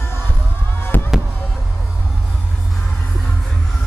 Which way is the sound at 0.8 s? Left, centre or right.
Left.